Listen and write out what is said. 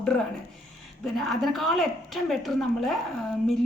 പൗഡറാണ്. പിന്നെ അതിനേക്കാൾ ഏറ്റവും ബെറ്റർ നമ്മൾ.